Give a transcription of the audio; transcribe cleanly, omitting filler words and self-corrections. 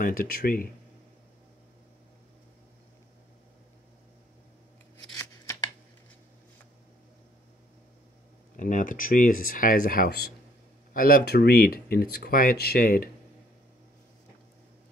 Plant a tree. And now the tree is as high as a house. I love to read in its quiet shade.